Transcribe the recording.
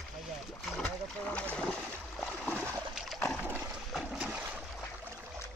Quindi.